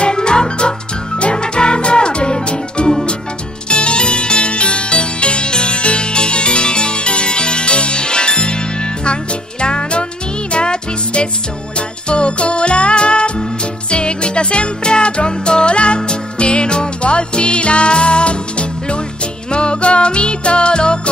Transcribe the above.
Nell'orto e una capra avevi tu. Anche la nonnina triste e sola al focolar seguita sempre a brontolar e non vuol filar. L'ultimo gomitolo.